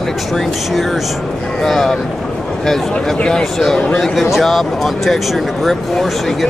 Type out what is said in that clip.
Extreme Shooterz have done us a really good job on texturing the grip for us, so you get